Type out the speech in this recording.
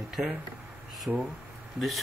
Enter. So this